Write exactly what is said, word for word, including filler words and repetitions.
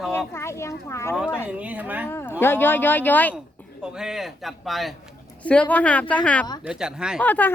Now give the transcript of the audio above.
เอียงซ้ายเอียงขวา อ๋อ ด้วย ต้องอย่างนี้ใช่ไหม ย้อยย้อยย้อยย้อย โอเค จัดไป เสือก็หาบซะหาบ เดี๋ยวจัดให้ ก็ถ้า